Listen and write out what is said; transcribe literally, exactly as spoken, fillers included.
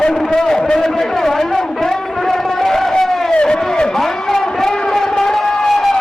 வல்லம். வல்லம்.